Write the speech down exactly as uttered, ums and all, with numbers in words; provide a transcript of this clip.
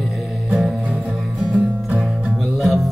We love.